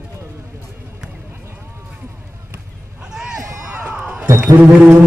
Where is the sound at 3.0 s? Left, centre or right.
Centre.